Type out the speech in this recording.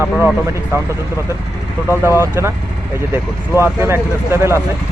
আপনারা অটোমেটিক সাউন্ডটা শুনতে পাচ্ছেন, টোটাল দেওয়া হচ্ছে না। এই যে দেখুন, স্লো আরপিএম একদম স্টেবল আছে।